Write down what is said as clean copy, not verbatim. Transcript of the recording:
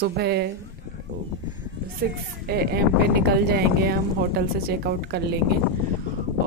सुबह 6 AM पे निकल जाएंगे हम, होटल से चेकआउट कर लेंगे।